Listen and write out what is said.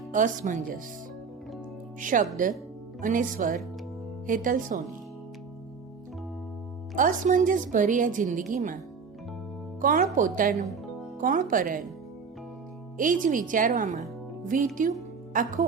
અસમંજસ. શબ્દ અને સ્વર હેતલ સોની. અસમંજસ ભરી આ જિંદગીમાં કોણ પોતાનું, કોણ પરાયું, એ જ વિચારવામાં વીત્યું આખું.